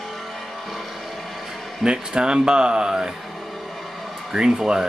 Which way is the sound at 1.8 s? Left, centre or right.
Right.